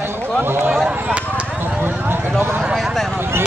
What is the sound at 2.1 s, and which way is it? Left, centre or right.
Speech, right.